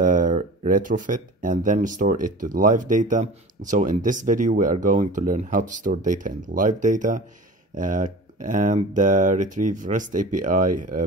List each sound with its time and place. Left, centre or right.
0.0 s speech: right